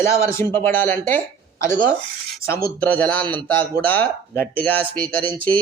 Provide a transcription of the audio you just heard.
ఎలా వర్షింపబడాలంటే అదిగో సముద్ర జలాన్నంతా కూడా గట్టిగా స్వీకరించి.